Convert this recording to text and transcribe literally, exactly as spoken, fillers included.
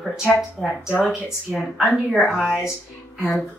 Protect that delicate skin under your eyes and